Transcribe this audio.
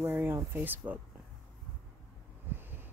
On Facebook.